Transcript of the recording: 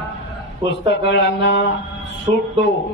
ಪುಸ್ತಕಗಳನ್ನು ಸುಟ್ಟು.